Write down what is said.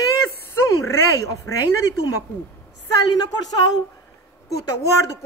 Mesun rei òf reina di tumba ku sali na Kòrsou, ku ta wòrdu.